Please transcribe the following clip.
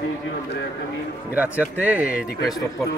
Grazie a te di questa opportunità.